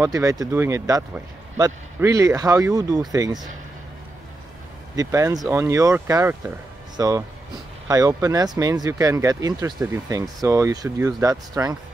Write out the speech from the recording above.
Motivated doing it that way. But really, how you do things depends on your character. So high openness means you can get interested in things, so you should use that strength.